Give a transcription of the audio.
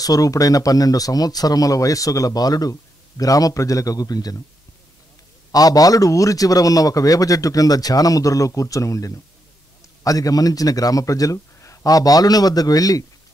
స్వరూపుడైన 12 సంవత్సరముల వయస్సు గల బాలుడు గ్రామ ప్రజలకు అగుపించెను. ఆ బాలుడు ఊరి చివర ఉన్న ఒక వేప చెట్టు క్రింద ధ్యానముద్రలో కూర్చుని ఉండెను. అది గమనించిన గ్రామ ప్రజలు ఆ బాలుని వద్దకు వెళ్ళి,